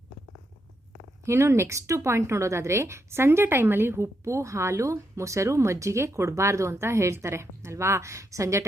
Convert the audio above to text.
ಇನ್ನು next point ನೋಡೋದಾದರೆ, ಸಂಜೆ ಟೈಮಲ್ಲಿ ಉಪ್ಪು, ಹಾಲು, ಮೊಸರು, ಮಜ್ಜಿಗೆ ಕೊಡಬಾರ್ದು ಅಂತ ಹೇಳ್ತಾರೆ ಅಲ್ವಾ ಸಂಜೆ.